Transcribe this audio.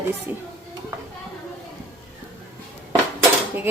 দিছি।